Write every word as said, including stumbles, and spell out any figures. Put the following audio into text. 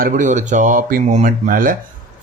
மறுபடியும் ஒரு சாப்பி மூமெண்ட் மேலே.